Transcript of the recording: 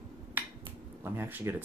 Let me actually get it.